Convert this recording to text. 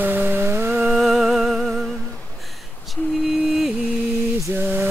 Jesus.